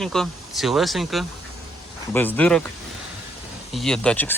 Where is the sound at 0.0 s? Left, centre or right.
Centre.